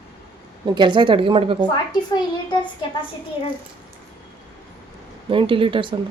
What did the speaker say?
ನಂಗೆ ಕೆಲಸ ಆಯ್ತು, ಅಡುಗೆ ಮಾಡಬೇಕು. 45 ಲೀಟರ್ಸ್ ಕೆಪಾಸಿಟಿ ಇರೋದು. 90 ಲೀಟರ್ಸ್ ಅಂದ್ರೆ.